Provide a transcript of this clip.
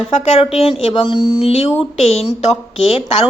Alpha carotene এবং lutein ত্বককে।